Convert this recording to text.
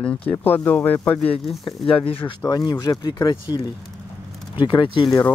Маленькие плодовые побеги. Я вижу, что они уже прекратили рост.